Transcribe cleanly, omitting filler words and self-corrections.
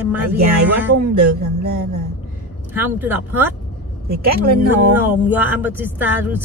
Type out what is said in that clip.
Maria. Dài quá cũng không được, thành ra là không, tôi đọc hết. Thì các linh hồn do Bautista.